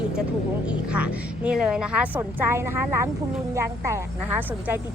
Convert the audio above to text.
อีกจะถูกลงอีกค่ะ นี่เลยนะคะ สนใจนะคะ ร้านพูลุนยางแตกนะคะ สนใจติด